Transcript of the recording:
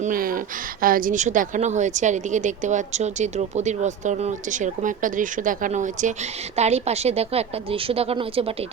জিনিসও দেখানো হয়েছে। আর এদিকে দেখতে পাচ্ছ যে দ্রৌপদীর বস্ত্রহরণ হচ্ছে, সেরকম একটা দৃশ্য দেখানো হয়েছে। তারই পাশে দেখো একটা দৃশ্য দেখানো হয়েছে, বাট এটা।